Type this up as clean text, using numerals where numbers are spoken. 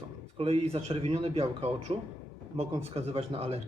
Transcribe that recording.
Z kolei zaczerwienione białka oczu mogą wskazywać na alergię.